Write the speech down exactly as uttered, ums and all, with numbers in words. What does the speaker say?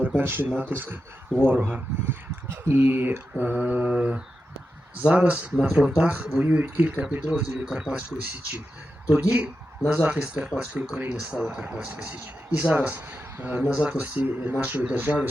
Перший натиск ворога. І е, зараз на фронтах воюють кілька підрозділів Карпатської Січі. Тоді на захист Карпатської України стала Карпатська Січ. І зараз е, на захисті нашої держави.